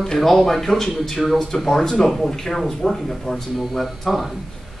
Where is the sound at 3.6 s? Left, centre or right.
Centre.